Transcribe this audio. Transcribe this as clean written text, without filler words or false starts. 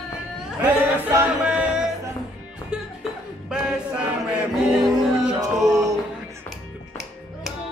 Bésame, bésame mucho.